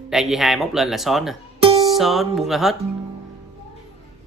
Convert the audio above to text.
Đang dây 2 móc lên là son nè, son buông ra hết.